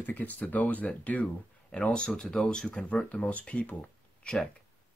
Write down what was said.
Certificates to those that do, and also to those who convert the most people. Check.